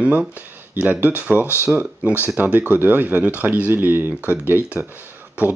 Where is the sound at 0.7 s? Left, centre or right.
Right.